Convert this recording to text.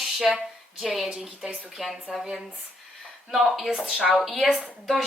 Się dzieje dzięki tej sukience, więc no jest szał. I jest dość